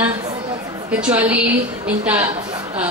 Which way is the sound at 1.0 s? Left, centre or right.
Centre.